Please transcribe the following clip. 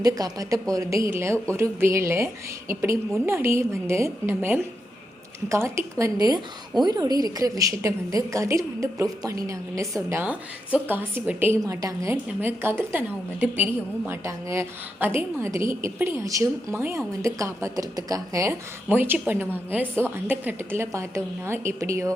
வந்து காப்பாற்ற போகிறதே இல்லை. ஒரு வேளை இப்படி முன்னாடியே வந்து நம்ம கார்த்திக் வந்து உயிரோடு இருக்கிற விஷயத்த வந்து கதிர் வந்து ப்ரூஃப் பண்ணினாங்கன்னு சொன்னால், ஸோ காசி விட்டே மாட்டாங்க, நம்ம கதிர் தனாவும் வந்து பிரியவும் மாட்டாங்க. அதே மாதிரி எப்படியாச்சும் மாயா வந்து காப்பாற்றுறதுக்காக முயற்சி பண்ணுவாங்க. ஸோ அந்த கட்டத்தில் பார்த்தோம்னா எப்படியோ.